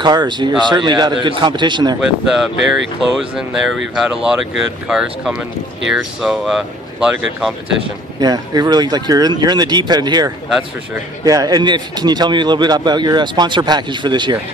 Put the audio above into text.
Cars. You've certainly got a good competition there. With Barrie closing there, we've had a lot of good cars coming here, so a lot of good competition. Yeah, it really, like you're in the deep end here. That's for sure. Yeah, and can you tell me a little bit about your sponsor package for this year?